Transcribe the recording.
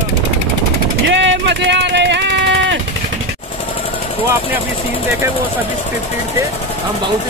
ये मजे आ रहे हैं। तो आपने अभी सीन देखे वो सभी स्क्रिप्टेड थे। हम बहुत।